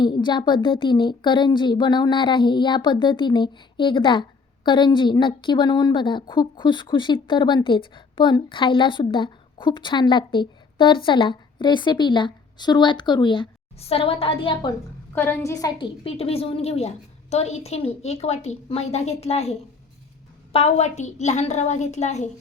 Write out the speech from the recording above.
ज्या पद्धतीने करंजी बनवणार आहे या पद्धतीने एकदा करंजी नक्की बनवून बघा. खूप खुसखुशीत तर बनतेच, पण खायलासुद्धा खूप छान लागते. तर चला रेसिपीला सुरुवात करूया. सर्वात आधी आपण करंजीसाठी पीठ भिजवून घेऊया. तर इथे मी एक वाटी मैदा घेतला आहे, पाव वाटी लहान रवा घेतला आहे.